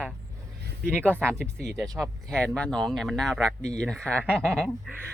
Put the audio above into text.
ปีนี้ก็ 34 แต่ชอบแทนว่าน้องไงมันน่ารักดีนะคะ